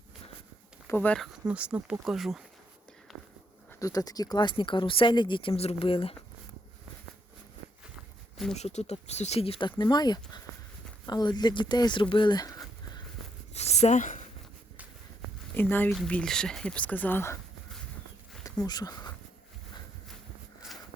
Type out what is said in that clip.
Поверхносно покажу. Тут такі класні каруселі дітям зробили. Тому що тут сусідів так немає, але для дітей зробили все і навіть більше, я б сказала. Тому що